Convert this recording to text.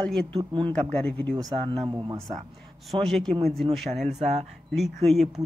Salye tout moun k ap gade videyo sa nan moman sa. Sonje ke mwen di nou chanèl sa, li kreye pou.